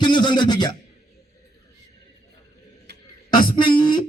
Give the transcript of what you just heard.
സങ്കല്പിക്കുക. അസ്മിൻ.